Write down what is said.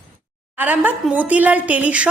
Arambagh Motilal tele.